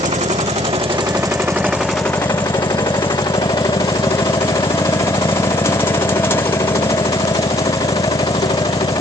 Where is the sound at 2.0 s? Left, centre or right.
Left.